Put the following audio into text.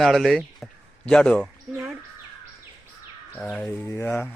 ആടല്? ഇജാടുവോ? അയ്യാ.